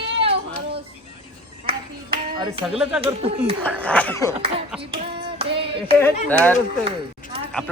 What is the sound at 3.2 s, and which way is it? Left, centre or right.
Speech, right.